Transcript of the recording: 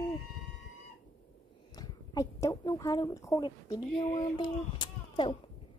I don't know how to record a video on there, so.